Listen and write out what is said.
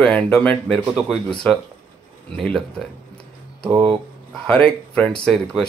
Endowment मेरे को तो कोई दूसरा नहीं लगता है। तो हर एक फ्रेंड से रिक्वेस्ट।